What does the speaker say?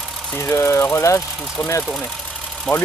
Si je relâche, il se remet à tourner. Bon, lui,